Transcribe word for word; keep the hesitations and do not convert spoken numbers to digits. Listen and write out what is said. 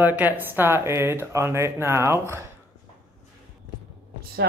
I'll get started on it now. So.